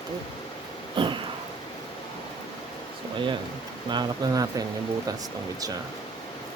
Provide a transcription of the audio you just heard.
So ayan, nahanap na natin yung butas ng mitsa.